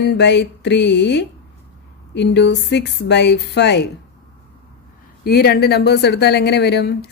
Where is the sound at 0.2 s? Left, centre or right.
Left.